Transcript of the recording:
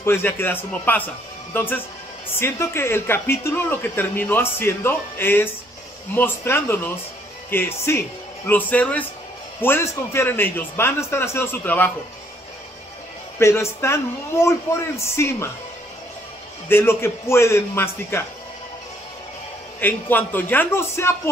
Después ya quedas como pasa. Entonces, siento que el capítulo lo que terminó haciendo es mostrándonos que sí, los héroes, puedes confiar en ellos, van a estar haciendo su trabajo, pero están muy por encima de lo que pueden masticar. En cuanto ya no sea